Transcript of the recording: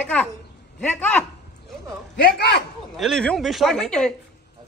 Vem cá! Vem cá! Vem cá! Ele viu um bicho lá dentro. Vai vender.